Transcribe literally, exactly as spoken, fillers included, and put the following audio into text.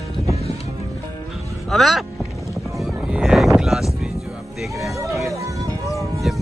अबे और ये है ग्लास ब्रिज जो आप देख रहे हैं, ठीक है। ये।